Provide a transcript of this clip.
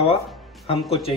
हमको चाहिए।